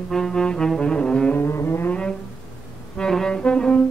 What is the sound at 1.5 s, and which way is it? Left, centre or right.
Music, left.